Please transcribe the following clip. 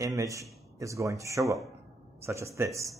Image is going to show up, such as this.